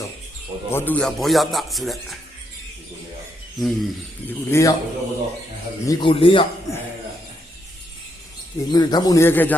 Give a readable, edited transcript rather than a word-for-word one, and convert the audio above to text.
ဘောတုယဘောယတဆိုတဲ့ ညီကိုလေးယောက် ညီကိုလေးယောက် ဒီမင်းဓာတ်ပုံနေခဲ့ကြ။